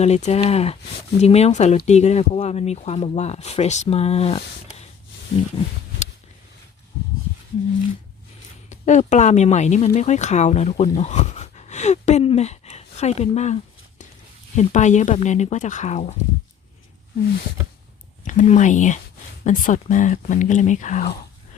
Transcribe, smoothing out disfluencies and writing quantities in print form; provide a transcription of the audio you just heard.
เลยจ้า จริงๆไม่ต้องใส่รสดีก็ได้ เพราะว่ามันมีความแบบว่า fresh มาก เออปลาใหม่ๆนี่มันไม่ค่อยคาวนะทุกคนเนาะ เป็นไหมใครเป็นบ้าง เห็นปลาเยอะแบบนี้นึกว่าจะคาว มันใหม่ไง มันสดมาก มันก็เลยไม่คาว